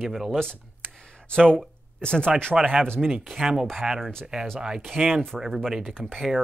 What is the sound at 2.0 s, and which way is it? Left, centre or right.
Speech, left.